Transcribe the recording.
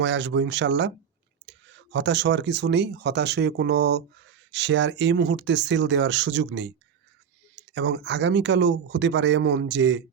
আসবো ইনশাল্লাহ। হতাশ হওয়ার কিছু নেই, হতাশ হয়ে কোনো শেয়ার এই মুহূর্তে সেল দেওয়ার সুযোগ নেই। এবং আগামীকালও হতে পারে এমন যে।